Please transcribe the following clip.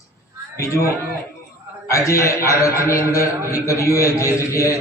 બીજું, આજે આ રથની અંદર દીકરીઓએ જે જગ્યાએ